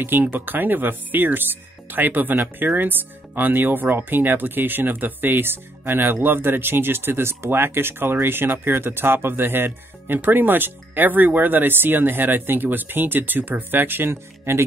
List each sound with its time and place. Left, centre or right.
0.0 s speech: right